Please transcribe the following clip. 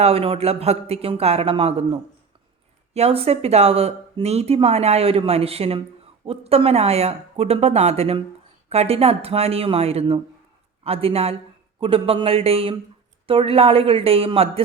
പിതാവിനോടുള്ള ഭക്തിക്കും കാരണമാകുന്നു. യൗസേപ്പിതാവ് നീതിമാനായ ഒരു മനുഷ്യനും ഉത്തമനായ കുടുംബനാഥനും കഠിനാധ്വാനിയുമായിരുന്നു. അതിനാൽ കുടുംബങ്ങളുടെയും തൊഴിലാളികളുടെയും.